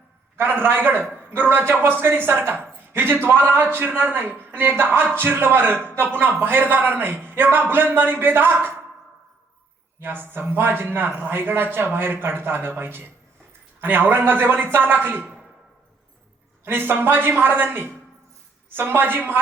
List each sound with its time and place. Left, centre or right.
0.3 s speech: right
10.0 s speech: right
16.6 s speech: right